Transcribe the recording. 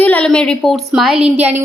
আলমের report, smile India news.